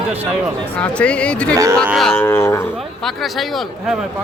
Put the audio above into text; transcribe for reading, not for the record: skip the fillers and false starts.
আচ্ছা, এই দুটো কি পাকড়া? পাকড়া সাইওয়াল? হ্যাঁ ভাই।